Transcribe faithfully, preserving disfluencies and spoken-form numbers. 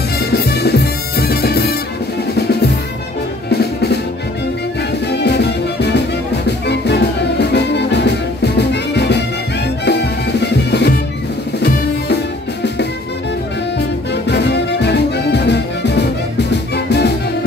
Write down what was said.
(no speech)